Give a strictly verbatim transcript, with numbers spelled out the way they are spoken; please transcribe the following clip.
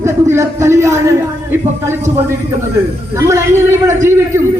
ത്തിലെ കളിയാണ് ഇപ്പൊ കളിച്ചുകൊണ്ടിരിക്കുന്നത്. നമ്മൾ എങ്ങനെ ഇവിടെ ജീവിക്കും?